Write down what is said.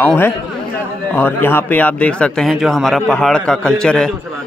गाँव है और यहाँ पे आप देख सकते हैं जो हमारा पहाड़ का कल्चर है।